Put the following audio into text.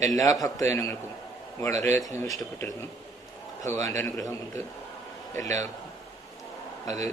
എല്ലാ ഭക്തജനങ്ങൾക്കും വളരെയധികം ഇഷ്ടപ്പെട്ടിരുന്നു. ഭഗവാന്റെ അനുഗ്രഹം കൊണ്ട് എല്ലാവർക്കും അത്.